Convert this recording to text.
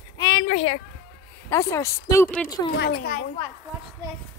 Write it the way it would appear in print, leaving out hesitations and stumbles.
And we're here. That's our stupid trampoline. Watch, guys, watch this.